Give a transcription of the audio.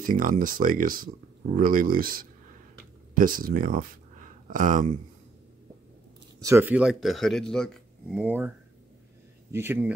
On this leg is really loose. Pisses me off. So if you like the hooded look more, you can.